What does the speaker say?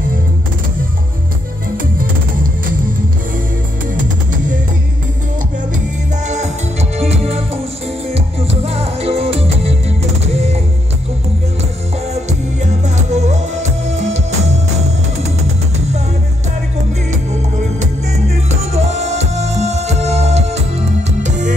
Y te di mi propia vida y la puse en tus manos. Y te amé como jamás había amado. Para estar contigo me olvidé de todo.